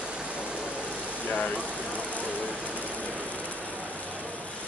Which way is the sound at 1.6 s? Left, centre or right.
Right.